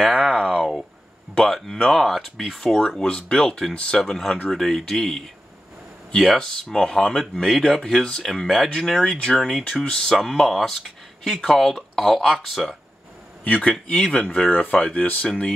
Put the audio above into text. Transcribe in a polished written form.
Now, but not before it was built in 700 AD. Yes, Muhammad made up his imaginary journey to some mosque he called Al-Aqsa. You can even verify this in the